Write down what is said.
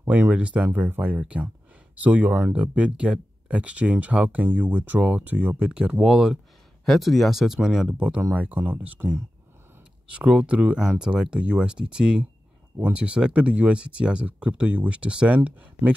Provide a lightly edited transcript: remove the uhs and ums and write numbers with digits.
When you register and verify your account. So you are on the Bitget exchange. How can you withdraw to your Bitget wallet? Head to the assets menu at the bottom right corner of the screen. Scroll through and select the USDT. Once you've selected the USDT as a crypto you wish to send, make